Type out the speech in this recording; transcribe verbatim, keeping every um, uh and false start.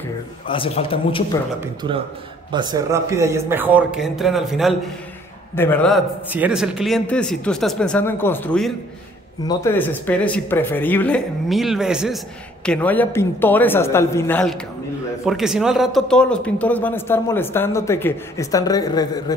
Que hace falta mucho, pero la pintura va a ser rápida y es mejor que entren al final. De verdad, si eres el cliente, si tú estás pensando en construir, no te desesperes y preferible mil veces que no haya pintores hasta el final, cabrón. Mil veces. Porque si no, al rato todos los pintores van a estar molestándote que están re, re,